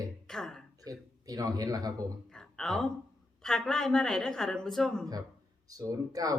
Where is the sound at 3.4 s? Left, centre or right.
Centre.